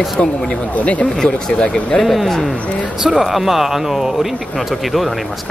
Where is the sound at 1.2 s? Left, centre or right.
Left.